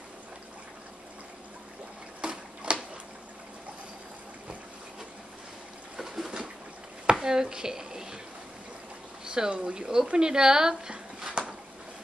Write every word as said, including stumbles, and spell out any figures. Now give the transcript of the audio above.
Okay, so you open it up.